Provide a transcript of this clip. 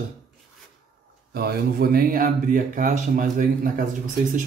Ó, eu não vou nem abrir a caixa, mas aí na casa de vocês, vocês